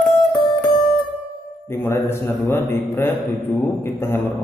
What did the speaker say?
Dimulai dari senar 2 di fret 7, kita hammer.